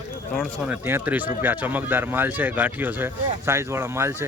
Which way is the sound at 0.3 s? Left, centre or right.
Centre.